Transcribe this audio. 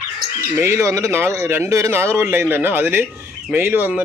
Mail വന്നിട്ട് രണ്ടുപേരും Nagercoil line തന്നെ. അതിൽ മെയിൽ വന്നിട്ട്.